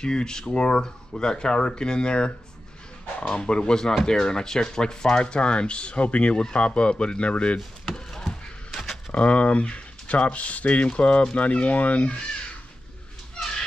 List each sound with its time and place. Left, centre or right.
0.0 s speech: centre
7.5 s chop: centre
9.1 s speech: left